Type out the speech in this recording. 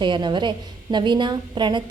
ನವೀನ, ಪ್ರಣತಿ.